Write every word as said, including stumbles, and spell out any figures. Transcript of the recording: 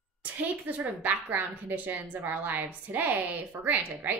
take the sort of background conditions of our lives today for granted, right?